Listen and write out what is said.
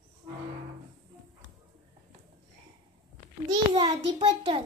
These are the petals.